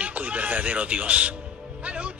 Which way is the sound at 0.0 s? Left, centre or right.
Right.